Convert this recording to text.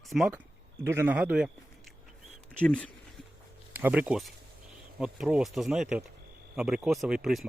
Смак дуже нагадує чимсь абрикос. От просто, знаєте, от абрикосовий присмак.